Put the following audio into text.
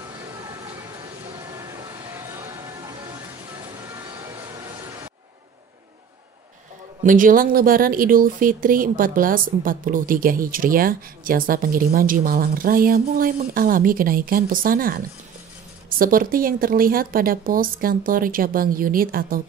Menjelang Lebaran Idul Fitri 1443 Hijriah, jasa pengiriman di Malang Raya mulai mengalami kenaikan pesanan. Seperti yang terlihat pada pos kantor cabang unit atau